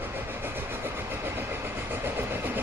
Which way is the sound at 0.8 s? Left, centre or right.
Right.